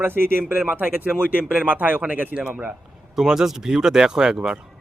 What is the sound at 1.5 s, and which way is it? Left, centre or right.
Speech, right.